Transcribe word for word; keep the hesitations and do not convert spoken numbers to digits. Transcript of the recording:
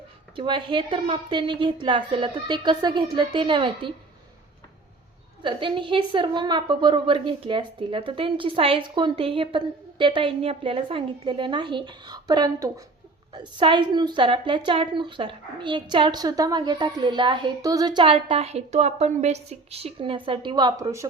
किंवा हे तर माप त्यांनी घेतलं असेल, आता ते कसं घेतलं ते नाही माहिती. तर त्यांनी हे सर्व मापं बरोबर घेतले असतील. आता त्यांची साईज कोणती हे पण त्या ताईंनी आपल्याला सांगितलेलं नाही, परंतु साईजनुसार आपल्या चार्टनुसार मी एक चार्टसुद्धा मागे टाकलेला आहे. तो जो चार्ट आहे तो आपण बेसिक शिकण्यासाठी वापरू शकतो.